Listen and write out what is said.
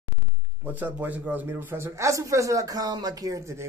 What's up, boys and girls? Meet a Professor. AskTheProfessor.com. I'm here today.